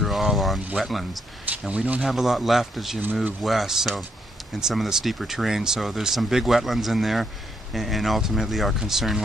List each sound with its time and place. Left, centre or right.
0.0 s vehicle: centre
0.7 s speech: centre
1.7 s speech: centre
2.0 s speech: centre